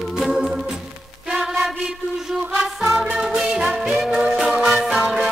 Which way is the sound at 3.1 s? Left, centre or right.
Centre.